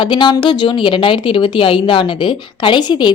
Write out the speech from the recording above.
14 June 2025 ஆனது கடைசி தேதி.